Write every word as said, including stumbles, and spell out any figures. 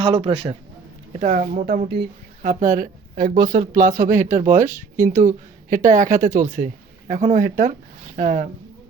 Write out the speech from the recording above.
ভালো প্রেশার। এটা মোটামুটি আপনার এক বছর প্লাস হবে হেডটার বয়স, কিন্তু হেডটা এক হাতে চলছে এখনও। হেডটার।